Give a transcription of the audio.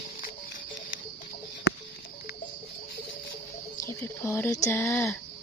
เก็บเห็ดเผาะเด้อจ้า